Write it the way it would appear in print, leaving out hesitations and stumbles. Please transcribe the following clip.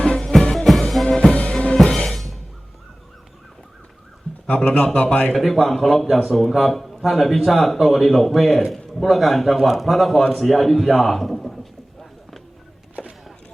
ครับลำดับต่อไปกันด้วยความเคารพอย่างสูงครับ ท่านอภิชาติโตดิโลกเวชผู้ว่าการจังหวัดพระนครศรีอยุธยา